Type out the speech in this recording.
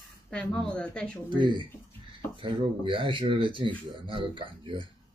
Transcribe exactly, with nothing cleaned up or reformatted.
戴帽子，戴手帽。对，他说五颜色的净雪那个感觉。